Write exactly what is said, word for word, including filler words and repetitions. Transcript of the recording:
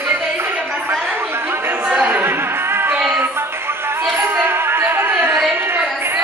Yo te dije que pasara mi disculpa, pues siempre te, siempre te llevaré en mi corazón.